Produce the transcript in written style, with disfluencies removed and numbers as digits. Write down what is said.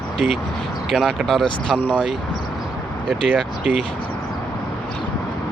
একটি কেনাকাটার স্থান নয়, এটি একটি।